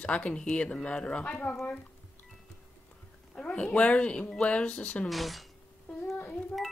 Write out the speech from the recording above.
I can hear the murderer. Hi, Bravo. I'm right here. Where is the cinema? Isn't that you, bro?